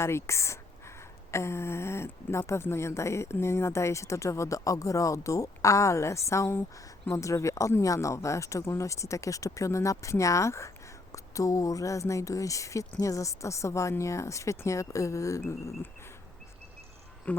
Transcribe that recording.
Larix. Na pewno nie nadaje się to drzewo do ogrodu, ale są modrzewie odmianowe, w szczególności takie szczepione na pniach, które znajdują świetnie zastosowanie, świetnie.